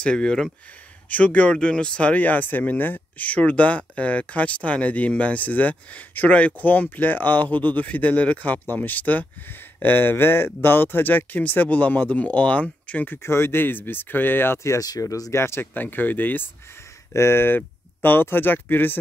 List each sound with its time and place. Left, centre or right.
0.0 s speech: centre
1.1 s speech: left
13.1 s speech: left
14.6 s speech: left
15.3 s speech: left
15.7 s speech: left
17.1 s speech: left